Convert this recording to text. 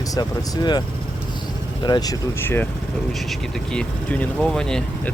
Все працює. До речі, тут ще ручечки такі тюнінговані.